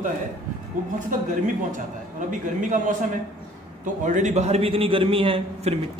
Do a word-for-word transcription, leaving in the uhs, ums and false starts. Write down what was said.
होता है वो बहुत ज़्यादा गर्मी पहुंचाता है, और अभी गर्मी का मौसम है तो ऑलरेडी बाहर भी इतनी गर्मी है, फिर मिट्टी।